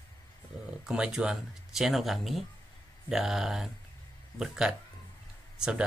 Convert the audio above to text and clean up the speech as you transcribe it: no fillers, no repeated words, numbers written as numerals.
kemajuan channel kami, dan berkat saudara.